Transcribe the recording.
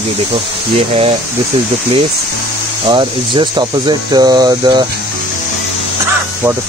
ये देखो, ये है, this is the place और it's just opposite the water.